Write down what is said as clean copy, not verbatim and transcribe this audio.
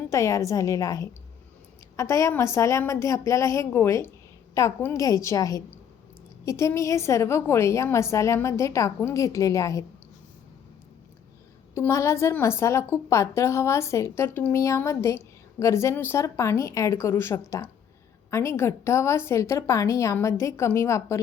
तयार झालेला आहे. आता या मसाल्यामध्ये आपल्याला हे गोळे टाकून घ्यायचे आहेत. इथे मी हे सर्व गोळे या मसाल्यामध्ये टाकून घेतलेले आहेत. तुम्हाला जर मसाला खूप पातळ हवा असेल तर तुम्ही यामध्ये गरजेनुसार पाणी ॲड करू शकता आणि घट्ट हवा असेल तर पाणी यामध्ये कमी वापरलं.